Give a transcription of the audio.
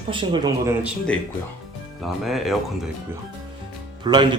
슈퍼싱글 정도 되는 침대 있고요. 그 다음에 에어컨도 있고요. 블라인드.